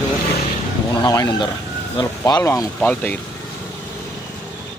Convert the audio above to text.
Okay, ஒன்று வாங்கிட்டு வந்துடுறேன். முதல்ல பால் வாங்கணும், பால் தயிர்.